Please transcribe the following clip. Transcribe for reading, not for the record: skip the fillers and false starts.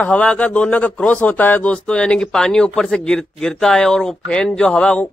हवा का दोनों का क्रॉस होता है दोस्तों, यानी कि पानी ऊपर से गिरता है और वो फैन जो हवा।